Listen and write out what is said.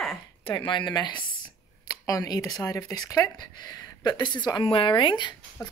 Don't mind the mess on either side of this clip, but this is what I'm wearing. I've